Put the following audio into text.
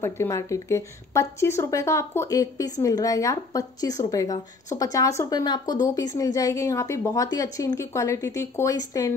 पटरी मार्केट के। 25 रुपए का आपको एक पीस मिल रहा है यार, 25 रुपए का। सो 50 रुपए में आपको दो पीस मिल जाएगी। यहाँ पे बहुत ही अच्छी इनकी क्वालिटी थी, कोई स्टेन।